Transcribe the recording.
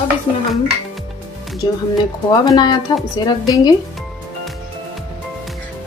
अब इसमें हम जो हमने खोआ बनाया था उसे रख देंगे।